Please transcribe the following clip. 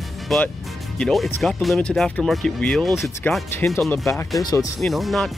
But, you know, it's got the limited aftermarket wheels. It's got tint on the back there, so it's, you know, not